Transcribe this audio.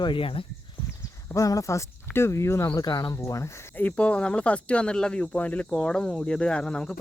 വഴിയാണ്. അപ്പോൾ നമ്മളെ ഫസ്റ്റ് വ്യൂ നമ്മൾ കാണാൻ പോവാണ്. ഇപ്പോൾ നമ്മൾ ഫസ്റ്റ് വന്നിട്ടുള്ള വ്യൂ പോയിന്റിൽ കോട മൂടിയത് കാരണം നമുക്ക്.